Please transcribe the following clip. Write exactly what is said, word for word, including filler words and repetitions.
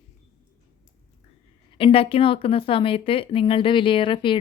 ഉണ്ടാക്കി നോക്കുന്ന സമയത്ത് നിങ്ങളുടെ വിലയേറെ ഫീഡ്.